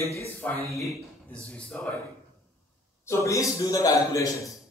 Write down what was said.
It is finally this is the value. So please do the calculations.